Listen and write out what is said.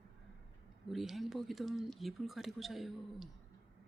우리 행복이도 이불 가리고 자요.